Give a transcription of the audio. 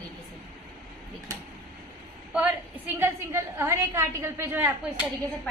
तरीके से देखिए, और सिंगल सिंगल हर एक आर्टिकल पे जो है आपको इस तरीके से।